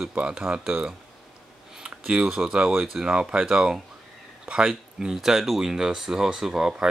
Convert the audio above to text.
把它的记录所在位置，然后拍你在录影的时候是否要拍。